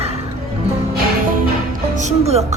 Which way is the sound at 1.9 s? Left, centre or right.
Right.